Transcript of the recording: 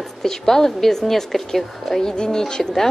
Тысяч баллов без нескольких единичек, да.